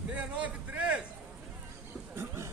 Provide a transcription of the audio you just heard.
693.